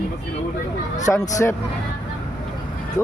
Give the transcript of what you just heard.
Sunset.